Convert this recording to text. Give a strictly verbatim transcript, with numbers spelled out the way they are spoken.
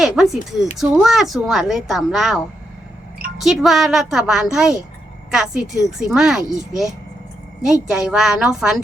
ขมันสิถืกสูงวดสูงวดเลยตำลาว คิดว่ารัฐบาลไทยกะสิถืกสิมาอีกเด้ ในใจว่าเนาะฝัน